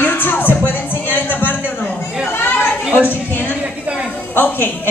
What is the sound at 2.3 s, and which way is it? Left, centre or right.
Chatter, left.